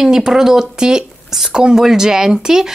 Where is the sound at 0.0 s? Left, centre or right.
Centre.